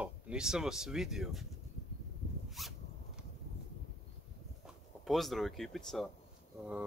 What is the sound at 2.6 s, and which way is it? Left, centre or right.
Speech, centre.